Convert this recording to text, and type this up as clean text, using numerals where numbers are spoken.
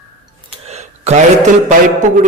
കഴുത്തിൽ പൈപ്പ്.